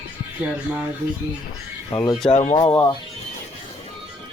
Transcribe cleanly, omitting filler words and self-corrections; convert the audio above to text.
ચાર માં. હાલો, ચાર માવા.